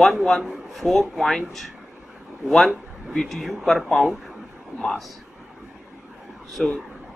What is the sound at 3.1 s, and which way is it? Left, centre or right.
Speech, centre.